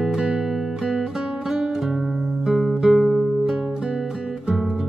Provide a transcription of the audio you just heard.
(no speech)